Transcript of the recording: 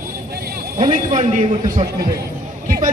অমিত মান্ডি এই মুহূর্তে শট নেবে। কিপার।